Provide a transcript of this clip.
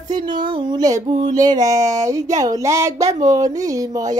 Sínú lèbúlé rẹ̀ ìjẹ́ ò lẹ́gbẹ́ mo ní ìmọ̀.